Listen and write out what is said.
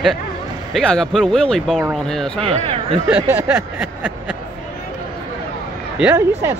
He got to put a wheelie bar on his, huh? Yeah, really. Yeah, he's had